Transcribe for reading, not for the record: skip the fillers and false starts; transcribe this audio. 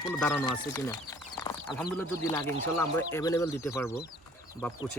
কোনো দাঁড়ানো আছে কিনা। আলহামদুলিল্লাহ যদি লাগে ইনশাল্লাহ আমরা অ্যাভেলেবেল দিতে পারবো। বাপকুচি।